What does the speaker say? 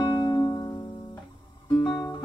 (no speech)